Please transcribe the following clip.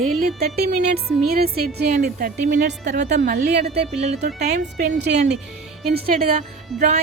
Daily 30 minutes మీరే set చేయండి. 30 minutes తర్వాత మళ్ళీ అడిగితే పిల్లలతో టైం స్పెండ్ చేయండి. ఇన్స్టెడ్గా.